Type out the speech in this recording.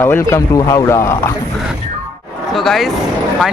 Welcome to Howrah. তো guys.